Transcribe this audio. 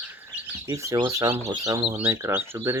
І всього самого-самого найкращого. Бережіть.